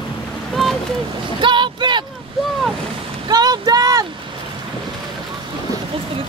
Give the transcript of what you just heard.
Kom op, Puk! Kom op, Daan!